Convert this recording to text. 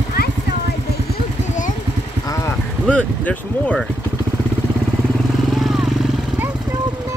I saw it, but you didn't. Ah, look, there's more. Yeah, there's so